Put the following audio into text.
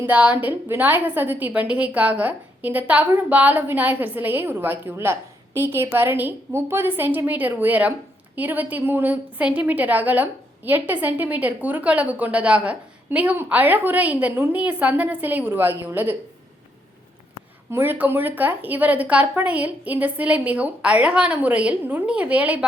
இந்த ஆண்டில் விநாயகர் சதுர்த்தி பண்டிகைக்காக இந்த தவழும் பால விநாயகர் சிலையை உருவாக்கியுள்ளார். டி.கே. பரணி 30 சென்டிமீட்டர் உயரம், 23 சென்டிமீட்டர் அகலம், 8 சென்டிமீட்டர் குறுக்களவு கொண்டதாக மிகவும் அழகுற இந்த நுண்ணிய சந்தன சிலை உருவாகியுள்ளது. முழுக்க முழுக்க இவரது கற்பனையில் இந்த சிலை மிகவும் அழகான முறையில் நுண்ணிய வேலை.